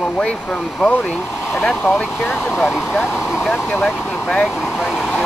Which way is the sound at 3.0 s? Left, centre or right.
Centre.